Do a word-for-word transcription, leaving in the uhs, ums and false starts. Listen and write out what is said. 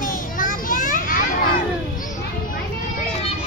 कहाँ पे है?